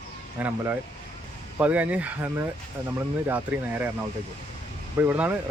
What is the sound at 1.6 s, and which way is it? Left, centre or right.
Speech, centre.